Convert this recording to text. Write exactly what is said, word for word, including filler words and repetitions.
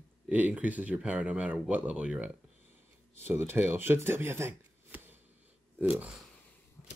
It increases your power no matter what level you're at. So the tail should still be a thing. Ugh.